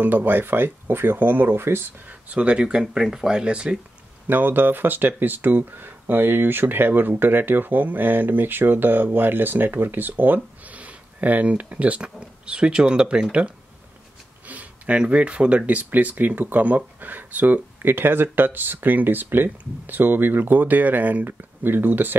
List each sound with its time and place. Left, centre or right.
0.0 s speech: right
2.0 s speech: right
4.3 s speech: right